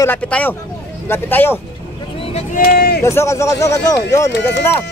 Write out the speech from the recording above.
Lapit tayo. Lapit tayo. Gaso, gaso, gaso, gaso. Yun, may gaso na.